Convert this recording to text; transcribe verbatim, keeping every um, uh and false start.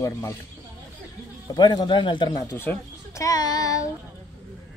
Mark. Lo pueden encontrar en Alternatus, ¿eh? Chao.